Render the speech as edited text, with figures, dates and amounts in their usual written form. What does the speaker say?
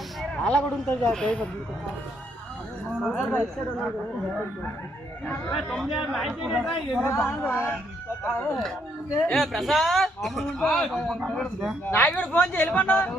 అలా కూడా ఉంటుంది డ్రైవర్. ఏ ప్రసాద్ నాయుడు ఫోన్ చేయి, వెళ్ళిపోండి.